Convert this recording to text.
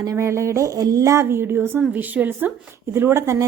ഗാനമേളയുടെ എല്ലാ വീഡിയോസും വിഷ്വൽസും ഇതിലൂടെ തന്നെ.